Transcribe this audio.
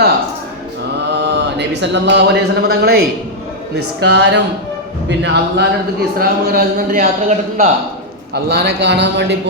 നബി സല്ലല്ലാഹു അലൈഹി വസല്ലം തങ്ങളെ നിസ്കാരം പിന്നെ അള്ളാഹിന്റെ അടുത്തേക്ക് ഇസ്രാ മിഅ്റാജ് എന്നൊരു യാത്ര കേട്ടിട്ടുണ്ടോ? അള്ളാഹിനെ കാണാൻ വേണ്ടി.